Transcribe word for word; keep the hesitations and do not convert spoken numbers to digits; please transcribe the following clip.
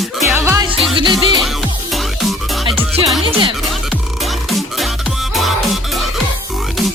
Yavaş, yüzüne değil. Acıtıyor anneciğim.